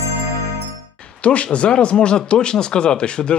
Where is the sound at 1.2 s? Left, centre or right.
Left.